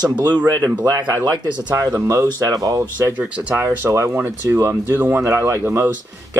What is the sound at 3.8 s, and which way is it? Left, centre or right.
Speech, right.